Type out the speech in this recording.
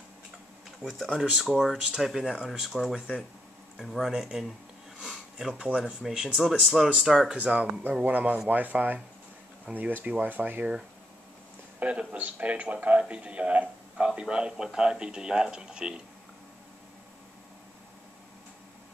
With the underscore, just type in that underscore with it and run it, and it'll pull that information. It's a little bit slow to start because remember when I'm on Wi-Fi, on the USB Wi-Fi here. Edit this page Wikipedia. Copyright Wikipedia Atom Fee.